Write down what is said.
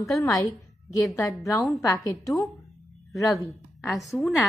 Uncle Mike gave that brown packet to Ravi. As soon